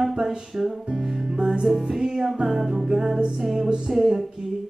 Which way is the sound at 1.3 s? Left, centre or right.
Right.